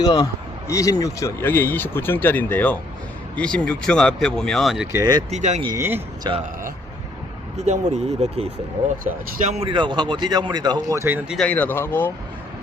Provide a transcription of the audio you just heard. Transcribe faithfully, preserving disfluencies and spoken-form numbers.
지금 이십육 층, 여기 이십구 층짜리인데요. 이십육 층 앞에 보면 이렇게 띠장이, 자, 띠작물이 이렇게 있어요. 자, 치작물이라고 하고 띠작물이다 하고 저희는 띠장이라도 하고.